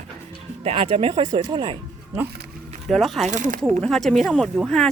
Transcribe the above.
แต่อาจจะไม่ค่อยสวยเท่าไหร่เนาะ เดี๋ยวเราขายกันถูกๆนะคะ จะมีทั้งหมดอยู่5